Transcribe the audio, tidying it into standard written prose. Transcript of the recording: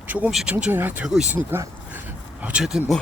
조금씩 천천히 되고 있으니까 어쨌든 뭐.